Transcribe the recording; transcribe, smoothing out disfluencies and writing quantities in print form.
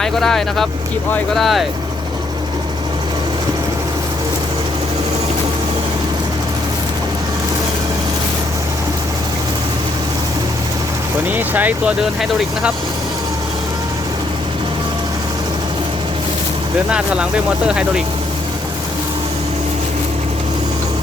ก็ได้นะครับคีบอ้อยก็ได้ ตัวนี้ใช้ตัวเดินไฮดรอลิกนะครับ เดินหน้าถอยหลังด้วยมอเตอร์ไฮดรอลิก